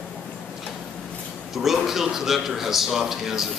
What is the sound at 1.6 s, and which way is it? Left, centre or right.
A man's voice, centre.